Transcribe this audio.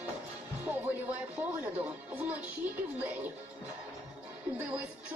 Повелівай поглядом вночі і вдень. Дивись.